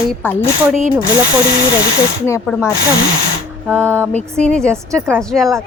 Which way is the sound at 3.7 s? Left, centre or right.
Centre.